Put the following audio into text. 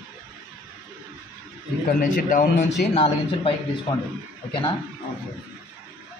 ఇక్కడ నుంచి డౌన్ నుంచి 4 ఇంచులు పైకి తీసుకోండి, ఓకేనా? అవును సార్.